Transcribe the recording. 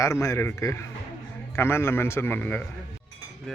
யார் மாதிரி இருக்குது? கமெண்டில் மென்ஷன் பண்ணுங்கள். இது.